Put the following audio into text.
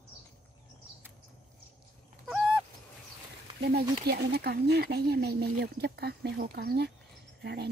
Đây mẹ di chuyển lên cho con nha. Đây nha, mẹ giúp con, mẹ hộ con nha. Ra đây.